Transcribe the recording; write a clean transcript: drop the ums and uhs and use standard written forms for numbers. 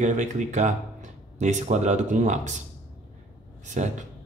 E vai clicar nesse quadrado com um lápis, certo?